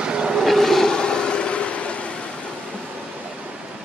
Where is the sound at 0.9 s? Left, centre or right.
Left.